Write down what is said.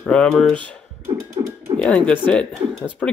Rommers. Yeah, I think that's it. That's pretty